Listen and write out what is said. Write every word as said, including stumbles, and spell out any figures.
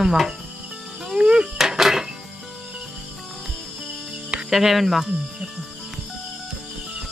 บ่ แซ่บแท้มันบ่